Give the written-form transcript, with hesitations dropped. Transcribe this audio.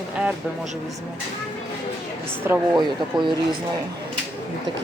Erbe, може, візьму. З травою такою різною. Він такий.